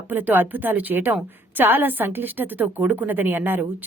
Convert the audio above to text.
అప్పులతో అద్భుతాలు చేయటం చాలా సంక్లిష్టతతో కూడుకున్నదని అన్నారు.